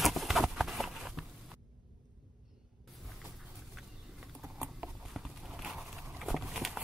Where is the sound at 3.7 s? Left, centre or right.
Centre.